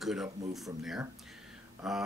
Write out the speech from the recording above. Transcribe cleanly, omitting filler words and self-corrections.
Good up move from there.